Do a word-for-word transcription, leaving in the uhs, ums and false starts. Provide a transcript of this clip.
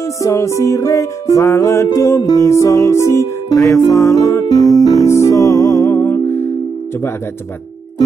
sol, si, re, fa, la, do, mi, sol, si, re, fa, la, do, mi, sol. Coba agak cepat.